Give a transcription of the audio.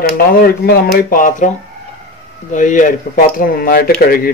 രണ്ടാമത് ഒഴിക്കുമ്പോൾ നമ്മൾ ഈ പാത്രം, ഈ അരിപ്പ പാത്രം നന്നായിട്ട് കഴുകി.